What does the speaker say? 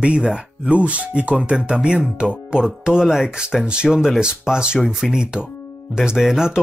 Vida, luz y contentamiento por toda la extensión del espacio infinito, desde el átomo.